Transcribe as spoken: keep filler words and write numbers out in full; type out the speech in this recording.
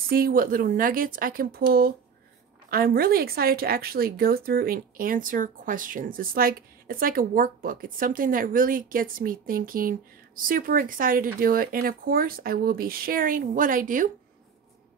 See what little nuggets I can pull. I'm really excited to actually go through and answer questions. It's like it's like a workbook. It's something that really gets me thinking. Super excited to do it. And of course, I will be sharing what I do.